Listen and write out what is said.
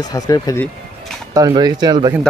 Subscribe khaidi. Tamni bagwi channel bai khe.